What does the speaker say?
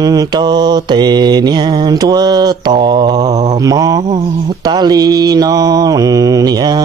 Cho tề niên chúa tò mò ta li nó nia.